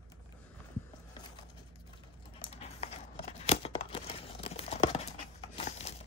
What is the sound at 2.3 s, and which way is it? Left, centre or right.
Tearing, centre.